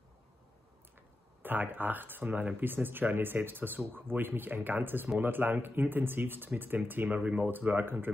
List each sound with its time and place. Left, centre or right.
1.4 s speech: right
7.1 s speech: right